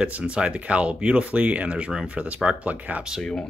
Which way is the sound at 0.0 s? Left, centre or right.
Right.